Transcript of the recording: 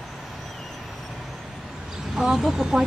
Bo ko poi.